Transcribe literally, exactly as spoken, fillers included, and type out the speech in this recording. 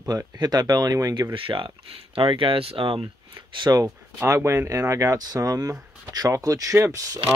But hit that bell anyway and give it a shot. All right, guys. Um, so I went and I got some chocolate chips.